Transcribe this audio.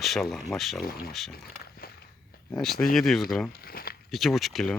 Maşallah maşallah maşallah. Ya işte 700 gram. 2,5 kilo.